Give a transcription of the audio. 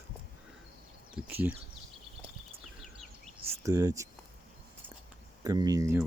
Такі стоять каміння.